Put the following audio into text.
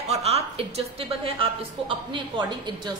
और आप एडजस्टेबल है, आप इसको अपने अकॉर्डिंग एडजस्ट।